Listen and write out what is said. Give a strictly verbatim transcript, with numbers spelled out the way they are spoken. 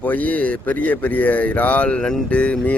போய் பெரிய பெரிய இறால், நண்டு, மீன்.